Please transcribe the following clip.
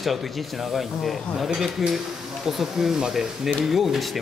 ちゃうと一日長いんで、なるべく遅くまで寝るようにして。